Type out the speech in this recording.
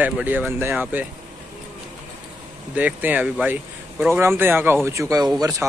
बढ़िया बंदा है यहाँ पे। देखते हैं अभी भाई, प्रोग्राम तो यहाँ का हो चुका है ओवर।